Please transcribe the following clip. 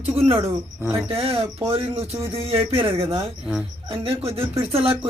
ఉంచుకున్నాడు అంటే పోలింగ్ సూది అయిపోయలేదు కదా, అంటే కొద్దిగా పిడిసలాక్కు.